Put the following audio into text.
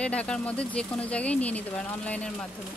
ঢাকার মধ্যে যে কোনো জায়গায় নিয়ে নিতে পারেন অনলাইনের মাধ্যমে।